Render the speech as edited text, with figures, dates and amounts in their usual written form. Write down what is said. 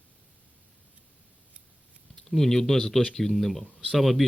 Ну, ні одної заточки він не мав. Сама більша.